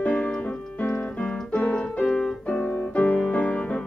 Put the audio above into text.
(no speech)